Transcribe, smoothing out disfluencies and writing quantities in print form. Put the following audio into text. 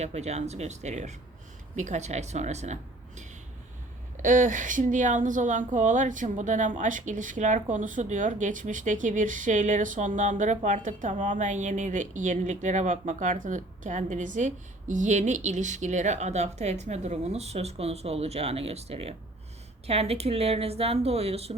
Yapacağınızı gösteriyor birkaç ay sonrasına. Şimdi yalnız olan kovalar için bu dönem aşk ilişkiler konusu diyor. Geçmişteki bir şeyleri sonlandırıp artık tamamen yeniliklere bakmak, artık kendinizi yeni ilişkilere adapte etme durumunuz söz konusu olacağını gösteriyor. Kendi küllerinizden doğuyorsunuz.